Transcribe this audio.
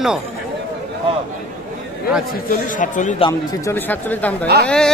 আচ্ছা। 46 47 দাম দিচ্ছি। 46 47 দাম দেয়।